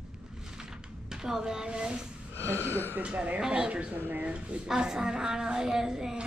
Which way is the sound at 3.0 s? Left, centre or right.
Right.